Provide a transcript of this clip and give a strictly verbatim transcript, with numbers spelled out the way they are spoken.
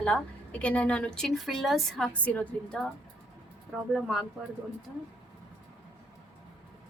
ಅಲ್ಲ, ಏಕೆಂದರೆ ನಾನು ಚಿನ್ ಫಿಲ್ಲರ್ಸ್ ಹಾಕ್ಸಿರೋದ್ರಿಂದ ಪ್ರಾಬ್ಲಮ್ ಆಗಬಾರ್ದು ಅಂತ.